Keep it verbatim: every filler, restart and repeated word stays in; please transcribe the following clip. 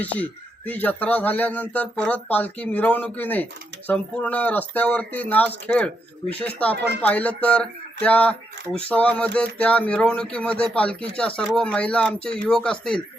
ती जत्रा झाल्यानंतर परत पालखी मिरवणुकीने संपूर्ण रस्त्यावरती नाच खेळ, विशेषतः आपण पाहिलं तर त्या उत्सवामध्ये, त्या मिरवणुकीमध्ये पालखीच्या सर्व महिला, आमचे युवक असतील.